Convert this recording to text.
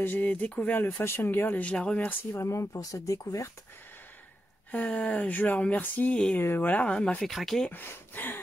J'ai découvert le Fashion Girl et je la remercie vraiment pour cette découverte. Je la remercie et voilà, hein, m'a fait craquer.